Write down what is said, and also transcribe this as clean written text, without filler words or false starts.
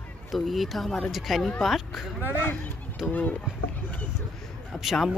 तो ये था हमारा जखैनी पार्क। तो अब शाम।